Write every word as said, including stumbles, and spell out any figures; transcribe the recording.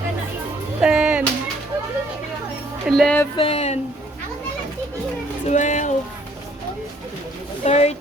Ten. Eleven. Twelve. Thirteen.